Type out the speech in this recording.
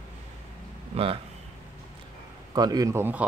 มา ก่อนอื่นผมขอ